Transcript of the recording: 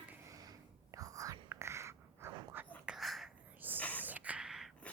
ทุกคนค่ะทุกคนก็คือค่ะ